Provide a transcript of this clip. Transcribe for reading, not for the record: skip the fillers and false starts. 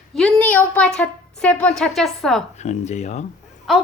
윤니 오빠 세 번 찾았어. 언제요?